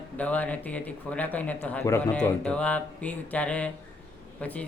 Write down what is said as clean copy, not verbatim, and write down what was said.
દવા નથી હતી, ખોરાક નતો હાલતો. ખોરાક નતો અને હાલતો. દવા પી ત્યારે પછી.